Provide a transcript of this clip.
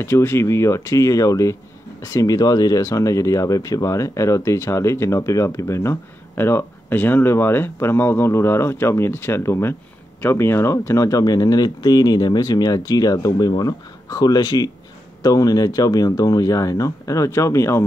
အကျိုးရှိပြီးတော့ထိရရောက်လေးအဆင်ပြေသွားစေတဲ့အစွမ်းနဲ့ရတရားပဲဖြစ်ပါတယ်။အဲ့တော့တေချာလေးကျွန်တော်ပြပြပေးမယ်နော်။အဲ့တော့အရန်လွယ်ပါတယ်။ပထမဆုံးလိုတာတော့ကြောက်ပင်တစ်ချက်လိုမယ်။ကြောက်ပင်ကတော့ကျွန်တော်ကြောက်ပင်နည်းနည်းလေးသေးနေတယ်မိတ်ဆွေများကြီးတာသုံးပေးပေါ့နော်။အခုလက်ရှိသုံးနေတဲ့ကြောက်ပင်ကိုသုံးလို့ရရင်နော်။အဲ့တော့ကြောက်ပင်အောက်